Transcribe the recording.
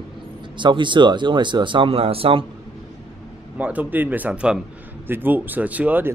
Sau khi sửa chứ không phải sửa xong là xong. Mọi thông tin về sản phẩm, dịch vụ sửa chữa điện.